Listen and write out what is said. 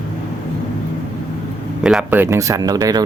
เวลาเปิดยังสั่นดอกแดกดอก